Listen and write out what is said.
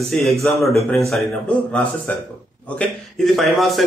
Exam లో difference అడిగినప్పుడు రాస్తే సరిపోతుంది. ఓకే, ఇది 5 మార్క్స్.